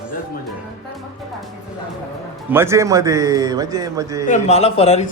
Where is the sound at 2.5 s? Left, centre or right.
Centre.